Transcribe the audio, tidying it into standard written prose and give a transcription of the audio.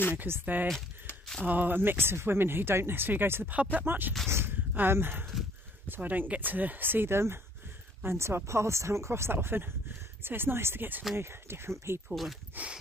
Because they are a mix of women who don't necessarily go to the pub that much, so I don't get to see them, and so our paths haven't crossed that often. So it's nice to get to know different people and